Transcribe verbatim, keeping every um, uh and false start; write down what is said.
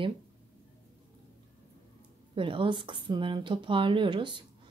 Böyle ağız kısımlarını toparlıyoruz.